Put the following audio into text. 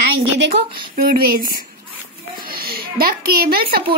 आएंगे। देखो roadways, the cable support.